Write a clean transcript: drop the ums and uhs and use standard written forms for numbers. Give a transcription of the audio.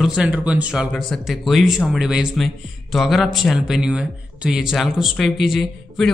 Centre को install कर सकते हैं कोई भी Xiaomi device में। तो अगर आप चैनल पर न्यू है तो ये चैनल को सब्सक्राइब कीजिए, वीडियो।